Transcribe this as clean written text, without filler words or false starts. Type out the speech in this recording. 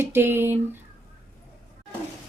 10.